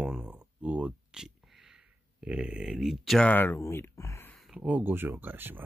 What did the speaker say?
のウォッチ、リチャール・ミルをご紹介します。